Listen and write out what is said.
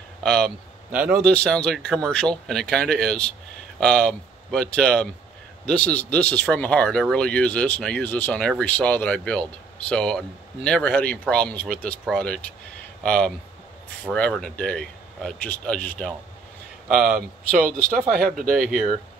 I know this sounds like a commercial, and it kind of is, but this is from the heart. I really use this, and I use this on every saw that I build. So I've never had any problems with this product forever and a day. I just don't. So the stuff I have today here